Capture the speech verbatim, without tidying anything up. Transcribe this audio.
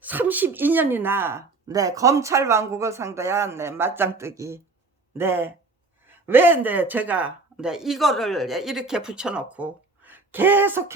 삼십이 년이나 네, 검찰 왕국을 상대한 네, 맞짱 뜨기. 네. 왜 네, 제가 네, 이거를 이렇게 붙여놓고 계속.